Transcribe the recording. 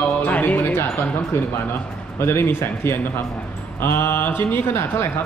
เราดึงบรรยากาศตอนค่ำคืนออกมาเนาะเราจะได้มีแสงเทียนนะครับ ชิ้นนี้ขนาดเท่าไหร่ครับ?